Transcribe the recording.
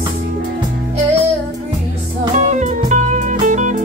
Every song.